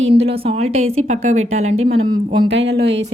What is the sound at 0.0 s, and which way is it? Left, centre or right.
A woman's voice, right.